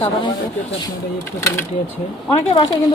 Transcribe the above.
সাবানের কেস আপনার এই একটা কোয়ালিটি আছে। অনেকে বাসায় কিন্তু।